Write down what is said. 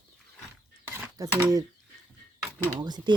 ก็สิหม้อก็สิเตรียม